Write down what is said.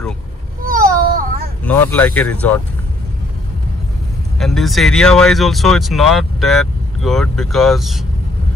Room, not like a resort. And this area wise also it's not that good because